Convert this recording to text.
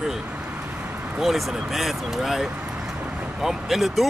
Bonnie's in the bathroom, right? I'm in the door.